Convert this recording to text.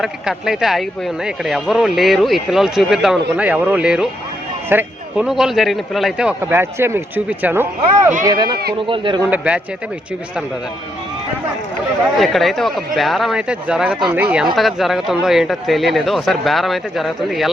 వరకు కట్టలు అయితే ఆగిపోయి ఉన్నాయి. ఇక్కడ ఎవరూ లేరు. ఈ పిల్లలు చూపిద్దాం అనుకున్నా ఎవరూ లేరు. సరే, కొనుగోలు జరిగిన పిల్లలు అయితే ఒక బ్యాచే మీకు చూపించాను. ఇంకేదైనా కొనుగోలు జరిగి ఉండే బ్యాచ్ అయితే మీకు చూపిస్తాను బ్రదర్. ఇక్కడైతే ఒక బేరం అయితే జరుగుతుంది. ఎంతగా జరుగుతుందో ఏంటో తెలియలేదు. ఒకసారి బేరం అయితే జరుగుతుంది. ఎలా